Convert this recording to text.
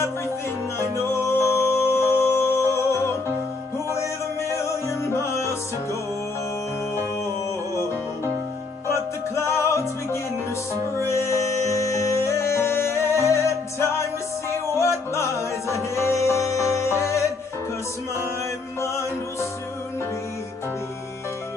Everything I know, with a million miles to go. But the clouds begin to spread, time to see what lies ahead, 'cause my mind will soon be clear.